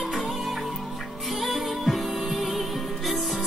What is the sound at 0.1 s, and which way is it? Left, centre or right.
Music, centre.